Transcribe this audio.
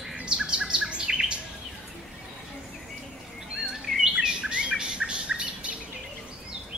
(no speech)